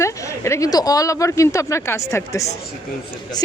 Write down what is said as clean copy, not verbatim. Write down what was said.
এটা কিন্তু all over কিন্তু আপনার কাজ থাকতেছে।